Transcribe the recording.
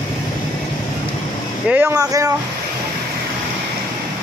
Yung akin, oh.